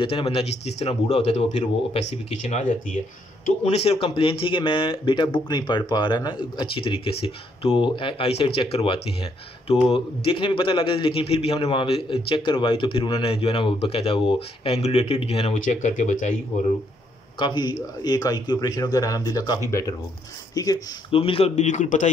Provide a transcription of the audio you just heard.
जाता है ना बंदा जिस जिस तरह बूढ़ा होता है तो वो फिर वो ओपेसिफिकेशन आ जाती है। तो उन्हें सिर्फ कंप्लेन थी कि मैं बेटा बुक नहीं पढ़ पा रहा ना अच्छी तरीके से, तो आई साइट चेक करवाते हैं, तो देखने में पता लगा, लेकिन फिर भी हमने वहाँ पे चेक करवाई तो फिर उन्होंने जो है ना वो बाकायदा वो एंगुलेटेड जो है ना वो चेक करके बताई और काफ़ी एक आई की ऑपरेशन हो गया, अल्हम्दुलिल्लाह काफ़ी बेटर हो गया। ठीक है, तो बिल्कुल बिल्कुल पता।